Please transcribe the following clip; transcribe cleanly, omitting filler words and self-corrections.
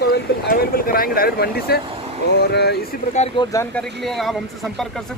Available कराएंगे direct मंडी से। और इसी प्रकार की और जानकारी के लिए आप हमसे संपर्क कर सकते।